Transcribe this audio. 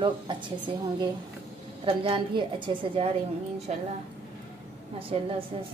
लोग अच्छे से होंगे, रमज़ान भी अच्छे से जा रहे होंगे इंशाल्लाह। माशाल्लाह से।